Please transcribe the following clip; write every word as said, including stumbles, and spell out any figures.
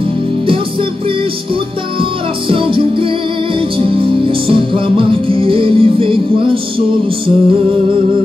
Deus sempre escuta a oração de um crente. É só clamar que Ele vem com a solução.